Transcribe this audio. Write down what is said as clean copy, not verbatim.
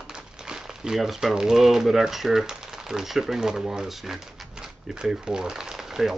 You got to spend a little bit extra for the shipping, otherwise you pay a